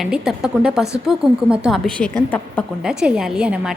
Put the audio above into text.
అండి. తప్పకుండా పసుపు కుంకుమతో అభిషేకం తప్పకుండా చేయాలి అన్నమాట.